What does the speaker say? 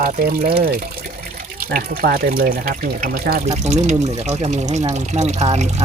ลาเต็มเลย นะลูกปลาเต็มเลยนะครับนี่ธรรมชาติดีตรงนี้มุมเนี่ยเดี๋ยวเขาจะมีให้นั่งทาน